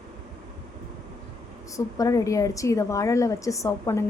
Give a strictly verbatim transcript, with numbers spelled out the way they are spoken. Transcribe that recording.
சூப்பராக ரெடி ஆகிடுச்சு. இதை வாழையில வச்சு சர்வ் பண்ணுங்கள்.